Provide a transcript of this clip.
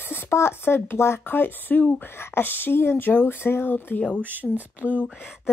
Spot, said Black Kite Sue, as she and Joe sailed the oceans blue.